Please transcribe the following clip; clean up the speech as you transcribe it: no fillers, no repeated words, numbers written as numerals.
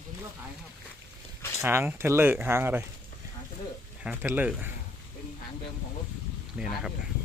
ตัวนี้ก็ขายครับ หางเทรลเลอร์หางอะไร หางเทรลเลอร์ หางเทรลเลอร์ เป็นหางเดิมของรถ นี่นะครับ